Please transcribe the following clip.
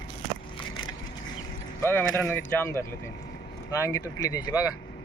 बघा मित्रांनो, किती जाम धरलं ते, रांगी तुटली त्याची बघा.